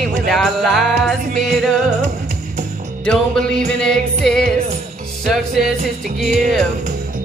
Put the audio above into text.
Without lies made up. Don't believe in excess. Success is to give.